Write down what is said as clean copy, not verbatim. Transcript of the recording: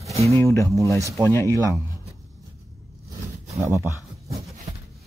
Ini udah mulai sponnya hilang. Nggak apa-apa.